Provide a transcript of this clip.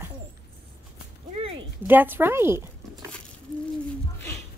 Three. That's right.